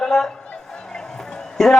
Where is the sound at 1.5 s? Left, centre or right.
Centre.